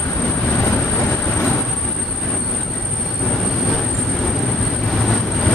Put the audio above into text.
(no speech)